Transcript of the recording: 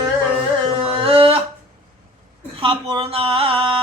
હાપુરના.